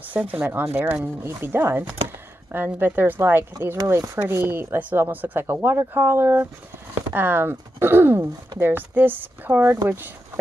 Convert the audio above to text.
sentiment on there and you'd be done. But there's like these really pretty, this almost looks like a watercolor. There's this card, which